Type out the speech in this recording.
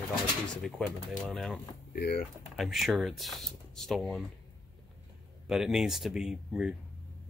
Piece of equipment they loan out. Yeah. I'm sure it's stolen, but it needs to be.